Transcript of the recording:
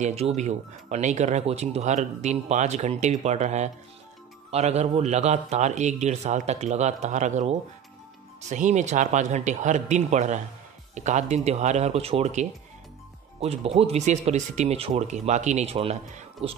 या जो भी हो, और नहीं कर रहा है कोचिंग तो हर दिन 5 घंटे भी पढ़ रहा है, और अगर वो लगातार 1-1.5 साल तक लगातार अगर वो सही में 4-5 घंटे हर दिन पढ़ रहा है, एक आध दिन त्यौहार व्योहार को छोड़ के, कुछ बहुत विशेष परिस्थिति में छोड़ के, बाकी नहीं छोड़ना है।